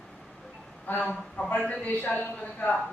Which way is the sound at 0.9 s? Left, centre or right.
Left.